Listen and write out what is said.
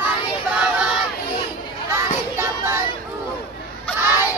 Alif.